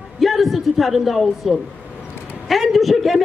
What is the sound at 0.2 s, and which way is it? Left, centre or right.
A man's voice, centre.